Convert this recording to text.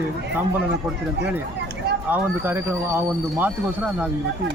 ತಾಂಬೂಲನ ಕೊಡ್ತೀರಿ ಅಂತೇಳಿ ಆ ಒಂದು ಕಾರ್ಯಕ್ರಮ, ಆ ಒಂದು ಮಾತಿಗೋಸ್ಕರ ನಾವು ಇವತ್ತು.